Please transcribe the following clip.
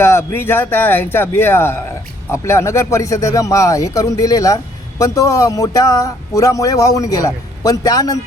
Bridge हा त्या ह्यांच्या आपल्या नगर परिषदेचा हे करून दिलेला, पण तो मोठ्या पुरामुळे वाहून गेला. पण त्यानंतर.